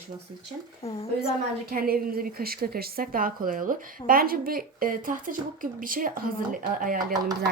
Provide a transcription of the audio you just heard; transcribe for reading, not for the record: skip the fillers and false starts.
Karışması için. O yüzden bence kendi evimize bir kaşıkla karıştırsak daha kolay olur. Bence bir tahta çubuk gibi bir şey ayarlayalım biz.